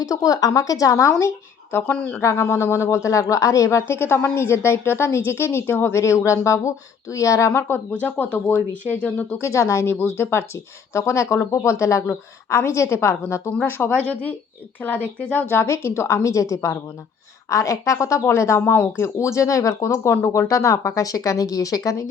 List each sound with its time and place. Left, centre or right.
0.0 s speech: left
1.7 s a woman's voice: left
8.0 s speech: left
9.4 s speech: left
9.8 s a woman's voice: left
14.1 s speech: left
15.4 s speech: left
18.6 s speech: left
20.5 s speech: left